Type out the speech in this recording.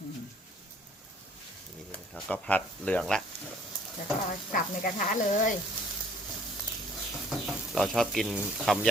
นี่แล้วก็ผัดเหลืองละ แล้วก็สับในกระทะเลย เราชอบกินคำ